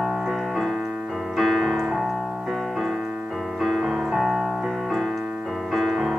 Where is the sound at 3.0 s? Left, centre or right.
Centre.